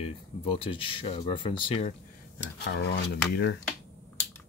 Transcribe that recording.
Voltage reference here, and I power on the meter.